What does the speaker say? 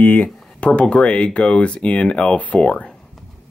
The purple-gray goes in L4.